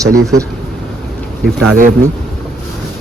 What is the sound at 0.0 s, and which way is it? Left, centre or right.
Speech, centre.